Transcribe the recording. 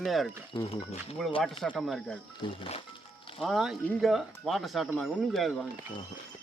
இருக்கும், இவ்வளோ வாட்ட சாட்டமாக இருக்காது. ஆனால் இங்கே வாட்ட சாட்டமாக ஒன்றும் செய்யாது வாங்க.